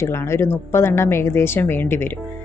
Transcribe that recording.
ഒരു 30 എണ്ണം ഏകദേശം വേണ്ടി വരും.